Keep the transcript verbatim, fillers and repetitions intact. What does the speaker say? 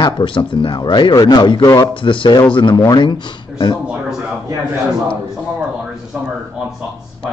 App or something now, right? Or no, you go up to the sales in the morning. and- There's some lottery system. Yeah, there's some, some of our lotteries, and some are on so- by.